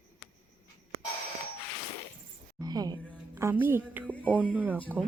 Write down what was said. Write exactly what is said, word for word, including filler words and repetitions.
হ্যাঁ, আমি একটু অন্যরকম।